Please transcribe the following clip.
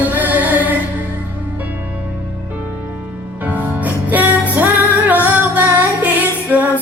그땐 서로가 있어.